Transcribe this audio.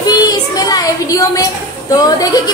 भी इसमें लाए वीडियो में, तो देखिए।